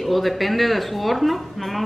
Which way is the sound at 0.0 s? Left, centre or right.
Centre.